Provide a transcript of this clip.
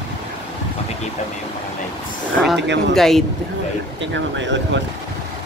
Makikita mo yung mga lights. Tingnan mo. Guide. Tingnan mo may.